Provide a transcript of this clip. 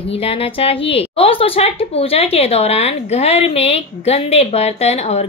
नहीं लाना चाहिए। दोस्तों, छठ पूजा के दौरान घर में गंदे बर्तन और